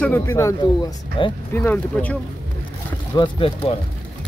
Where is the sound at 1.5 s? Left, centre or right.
Centre.